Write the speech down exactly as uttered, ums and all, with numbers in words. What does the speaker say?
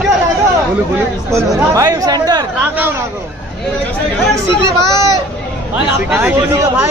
बोलो बोलो भाई सेंटर। भाई।